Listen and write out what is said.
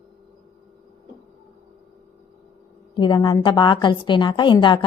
ఈ విధంగా అంతా బాగా కలిసిపోయినాక ఇందాక